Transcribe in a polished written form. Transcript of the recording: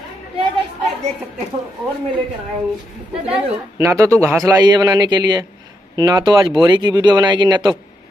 तो ये देख सकते हो और मैं लेकर आया हूँ। ना तो तू घास लाई है बनाने के लिए, ना तो आज बोरी की वीडियो बनाएगी, ना तो।